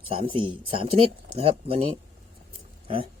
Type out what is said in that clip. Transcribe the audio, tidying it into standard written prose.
3 4 3 ชนิดนะครับ วันนี้ นะ